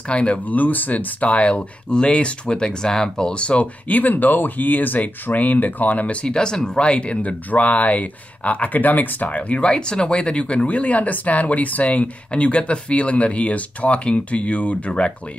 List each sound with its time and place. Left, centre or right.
0.1 s speech: left
0.5 s speech: left
1.9 s speech: left
3.4 s speech: left
4.0 s speech: left
6.2 s speech: centre